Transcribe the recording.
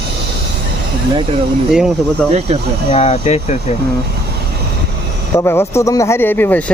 Lighter. એ શું છે, બતાવો. ટેસ્ટર છે. હા, ટેસ્ટર છે. તો ભાઈ, વસ્તુ તમને સારી આપી ભાઈ.